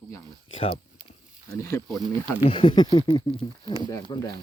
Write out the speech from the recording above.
ทุกอย่างเลย ครับ อันนี้ผลงาน ต้นแดงต้นแดง